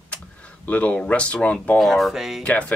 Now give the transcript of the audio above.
Little restaurant bar cafe.